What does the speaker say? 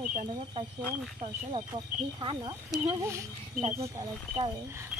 Cho nó phải xe tàu sẽ là cuộc khí khá nữa. Là có cả là cỡ.